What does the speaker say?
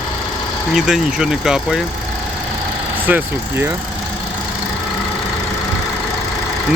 Ніде нічого не капає. Все сухе.